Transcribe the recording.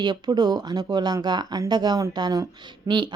ఎప్పుడూ అనుకూలంగా అండగా ఉంటాను. నీ.